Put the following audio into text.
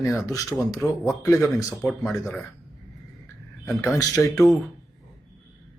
ನೀನು ಅದೃಷ್ಟವಂತರು, ಒಕ್ಕಲಿಗರು ನಿಂಗೆ ಸಪೋರ್ಟ್ ಮಾಡಿದ್ದಾರೆ. And coming straight to